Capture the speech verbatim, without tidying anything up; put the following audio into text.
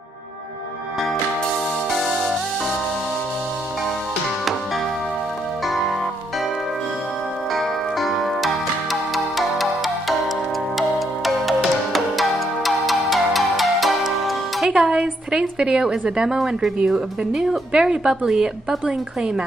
Hey guys, today's video is a demo and review of the new Berry Bubbly Bubbling Clay Mask.